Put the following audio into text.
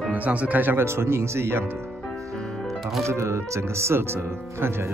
我们上次开箱的纯银是一样的，然后这个整个色泽看起来就。